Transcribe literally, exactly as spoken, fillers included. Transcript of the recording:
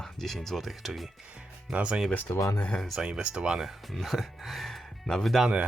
dziesięć złotych, czyli na zainwestowane, zainwestowane, na wydane.